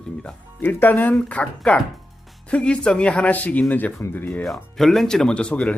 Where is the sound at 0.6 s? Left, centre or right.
Left.